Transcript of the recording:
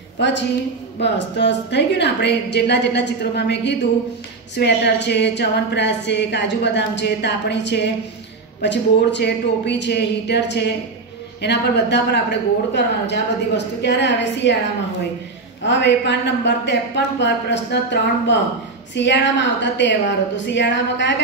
પછી બસ, તો થઈ ગયું ને? આપણે જેટલા જેટલા ચિત્રોમાં મેં કીધું, સ્વેટર છે, ચ્યવનપ્રાશ છે, કાજુ બદામ છે, તાપણી છે, પછી બોર્ડ છે, ટોપી છે, હીટર છે, એના પર બધા પર આપણે ગોળ કરવાનું છે. આ બધી વસ્તુ ક્યારે આવે? શિયાળામાં હોય. હવે પાન નંબર 53 પર પ્રશ્ન 3 બ, શિયાળામાં આવતા તહેવારો. તો શિયાળામાં કયા?